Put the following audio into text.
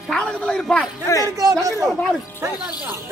காலகத்துல இருப்பார். எங்க இருக்கிறார் பாரு.